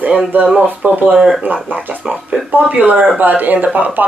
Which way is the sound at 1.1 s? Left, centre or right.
Centre.